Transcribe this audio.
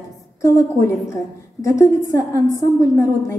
Колоколенко. Готовится ансамбль народной.